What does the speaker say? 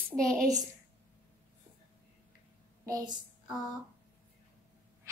There is.